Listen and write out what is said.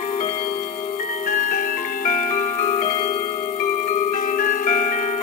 (no speech)